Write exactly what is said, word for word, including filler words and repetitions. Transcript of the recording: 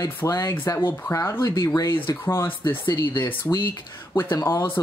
Flags that will proudly be raised across the city this week, with them also